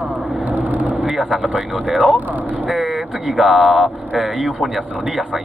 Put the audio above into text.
リアさんがトイの歌やろ。で次が、ユーフォニアスのリアさん。